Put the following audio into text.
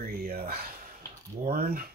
Very worn.